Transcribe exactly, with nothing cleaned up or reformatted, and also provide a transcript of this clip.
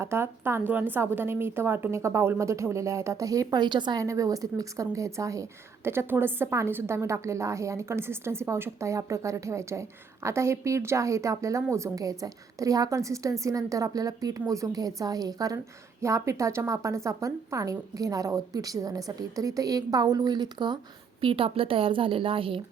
आता तांदूळ आणि साबुदाणे मी इथं वाटून एका बाउलमध्ये ठेवलेले आहेत. आता हे पळीच्या साहाय्याने व्यवस्थित मिक्स करून घ्यायचं आहे. त्याच्यात थोडंसं पाणीसुद्धा मी टाकलेलं आहे आणि कन्सिस्टन्सी पाहू शकता ह्या प्रकारे ठेवायची आहे. आता हे पीठ जे आहे ते आपल्याला मोजून घ्यायचं आहे. तर ह्या कन्सिस्टन्सीनंतर आपल्याला पीठ मोजून घ्यायचं आहे, कारण ह्या पिठाच्या मापानंच आपण पाणी घेणार आहोत पीठ शिजवण्यासाठी. तर इथं एक बाउल होईल इतकं पीठ आपलं तयार झालेलं आहे.